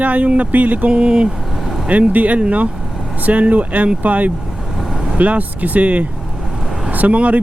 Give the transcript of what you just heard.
Kaya yung napili kong MDL, no, Senlu M5 Plus, kasi sa mga